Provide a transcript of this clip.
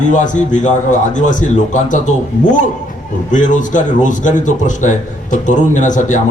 आदिवासी लोकांचा जो मूळ बेरोजगारी, रोजगारी जो प्रश्न आहे तो करून घेण्यासाठी आम्हाला.